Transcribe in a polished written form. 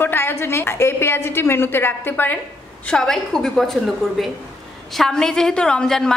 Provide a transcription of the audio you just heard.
আয়োজনে এই পেঁয়াজিটি মেনুতে রাখতে পারেন, সবাই খুবই পছন্দ করবে। সামনেই যেহেতু রমজান মাস।